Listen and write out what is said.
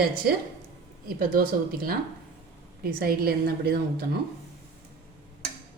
ஆச்சு. இப்போ தோசை ஊற்றிக்கலாம். இப்படி சைடில் என்ன அப்படி தான் ஊற்றணும்.